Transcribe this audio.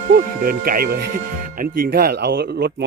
เดินไกลเว้ยอันจริงถ้าเอารถม